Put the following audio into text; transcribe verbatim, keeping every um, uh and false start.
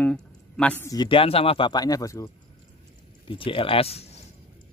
Mas Zidan sama bapaknya bosku di J L S.